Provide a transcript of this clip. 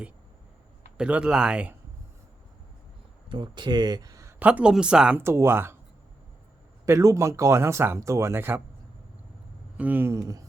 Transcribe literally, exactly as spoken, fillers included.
เป็นลวดลาย โอเค พัดลม สาม ตัว เป็นรูปมังกรทั้ง สาม ตัวนะครับ อืม